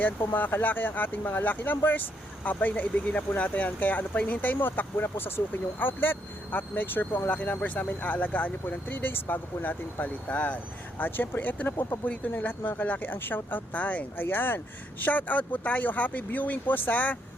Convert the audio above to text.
Ayan po mga kalaki ang ating mga lucky numbers. Abay na ibigay na po natin yan. Kaya ano pa hinihintay mo? Takbo na po sa suki yung outlet at make sure po ang lucky numbers namin aalagaan nyo po ng 3 days bago po natin palitan. At syempre, ito na po ang paborito ng lahat mga kalaki, ang shout out time. Ayan, shout out po tayo. Happy viewing po sa